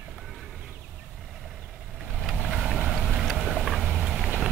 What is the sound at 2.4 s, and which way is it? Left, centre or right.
Boat, centre.